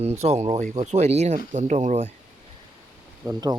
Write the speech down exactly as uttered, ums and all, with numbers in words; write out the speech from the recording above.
สองรอยก็สวยดีนะครับต้นสองรอย ต้นสอง